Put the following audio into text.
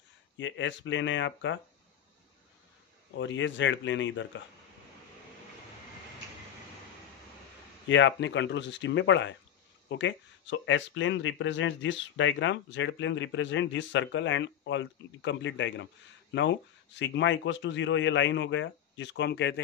ये S plane है आपका और ये जेड प्लेन है इधर का। ये आपने कंट्रोल सिस्टम में पढ़ा है। Okay, so S plane represents this diagram, Z plane represent this circle and all complete diagram. Now sigma equals to 0 ये लाइन हो गया जिसको हम कहते